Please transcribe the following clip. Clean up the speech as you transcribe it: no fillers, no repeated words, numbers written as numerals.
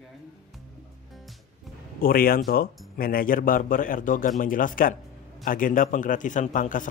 Urianto, manajer Barber Erdogan menjelaskan, agenda penggratisan pangkas